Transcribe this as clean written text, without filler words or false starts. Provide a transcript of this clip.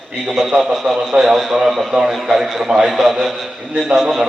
ಈಗ ಬರ್ತಾ ಬರ್ತಾ ಬರ್ತಾ ಯಾವ ಥರ ಬದಲಾವಣೆ ಕಾರ್ಯಕ್ರಮ ಆಯ್ತಾ ಇದೆ, ಹಿಂದಿಂದಾನು.